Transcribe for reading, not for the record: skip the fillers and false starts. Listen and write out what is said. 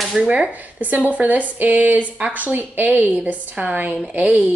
Everywhere. The symbol for this is actually A this time. A.